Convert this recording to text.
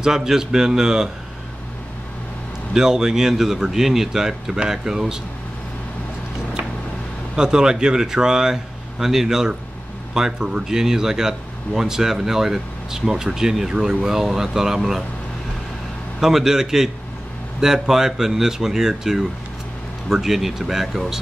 I've just been delving into the Virginia type tobaccos. I thought I'd give it a try. I need another pipe for Virginias. I got one Savinelli that smokes Virginias really well, and I thought I'm gonna dedicate that pipe and this one here to Virginia tobaccos.